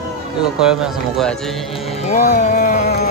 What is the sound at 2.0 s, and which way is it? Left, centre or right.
Music, left.